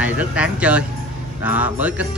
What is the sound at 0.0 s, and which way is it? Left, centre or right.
Speech, centre.